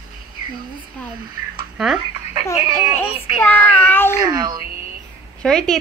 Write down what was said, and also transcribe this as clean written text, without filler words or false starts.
Subscribe. Ha? Subscribe. Shorty.